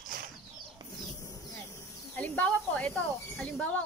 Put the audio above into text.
Yan. Halimbawa po, ito. Halimbawa,